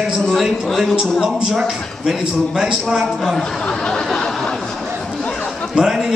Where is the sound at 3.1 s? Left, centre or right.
Centre.